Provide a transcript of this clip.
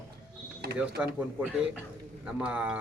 ಈ ದೇವಸ್ಥಾನಕ್ಕೆ 1 ಕೋಟಿ, ನಮ್ಮ.